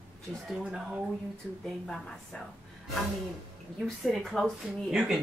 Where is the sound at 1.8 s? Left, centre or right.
Centre.